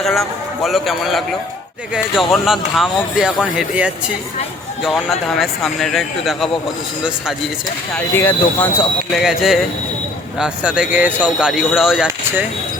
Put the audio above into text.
দেখালাম, বলো কেমন লাগলো? থেকে জগন্নাথ ধাম অবধি এখন হেঁটে যাচ্ছি। জগন্নাথ ধামের সামনেটা একটু দেখাবো কত সুন্দর সাজিয়েছে। চারিদিকে দোকান সব খুলে গেছে, রাস্তা থেকে সব গাড়ি ঘোড়াও যাচ্ছে।